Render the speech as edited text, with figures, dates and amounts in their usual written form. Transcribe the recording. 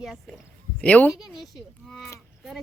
ગયા છે. એવું? હા.